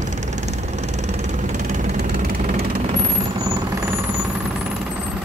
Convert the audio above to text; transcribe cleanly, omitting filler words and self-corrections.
(no speech)